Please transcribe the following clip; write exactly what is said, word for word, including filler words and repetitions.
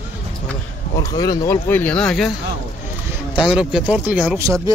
Mana orqa o'rinda olib qo'yilgan aka. Tonirovka tortilgan, ruxsat.